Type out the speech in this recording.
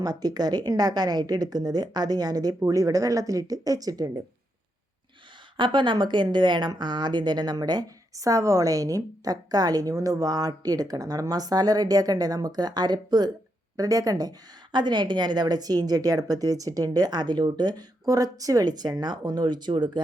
മത്തിക്കറി ഉണ്ടാക്കാനായിട്ട് എടുക്കുന്നത്. അത് ഞാനിതേ പുളി ഇവിടെ വെള്ളത്തിലിട്ട് വെച്ചിട്ടുണ്ട്. അപ്പോൾ നമുക്ക് എന്ത് വേണം? ആദ്യം തന്നെ നമ്മുടെ സവോളേനെയും തക്കാളിനെയും ഒന്ന് വാട്ടിയെടുക്കണം. നമ്മുടെ മസാല റെഡിയാക്കണ്ടേ, നമുക്ക് അരപ്പ് റെഡിയാക്കണ്ടേ. അതിനായിട്ട് ഞാനിതവിടെ ചീഞ്ചട്ടി അടുപ്പത്ത് വെച്ചിട്ടുണ്ട്. അതിലോട്ട് കുറച്ച് വെളിച്ചെണ്ണ ഒന്ന് ഒഴിച്ചു കൊടുക്കുക.